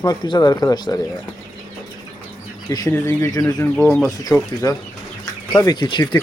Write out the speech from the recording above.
Güzel arkadaşlar ya. İşinizin gücünüzün bu olması çok güzel. Tabii ki çiftlik.